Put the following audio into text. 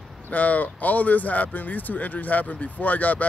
Now, all this happened, these two injuries happened before I got back.